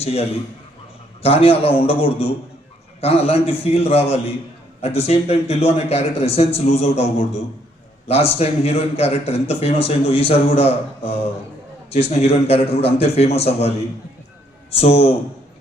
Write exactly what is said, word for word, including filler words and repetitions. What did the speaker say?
చేయాలి కానీ అలా ఉండకూడదు కానీ అలాంటి ఫీల్ రావాలి at the same time Tillu అనే character essence loose out అవ్వకూడదు last time heroine character ఎంత ఫేమస్ అయిందో ఈసారి కూడా ఆ, చేసిన హీరోయిన్ క్యారెక్టర్ కూడా అంతే ఫేమస్ అవ్వాలి సో.